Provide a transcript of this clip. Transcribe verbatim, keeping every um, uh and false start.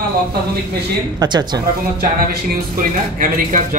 অত্যাধুনিক মেশিন। আচ্ছা আচ্ছা। আমরা কোনো China machine use করি না, আমেরিকা।